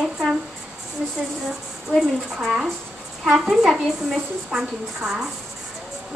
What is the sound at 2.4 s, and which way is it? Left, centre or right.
A woman's voice, centre.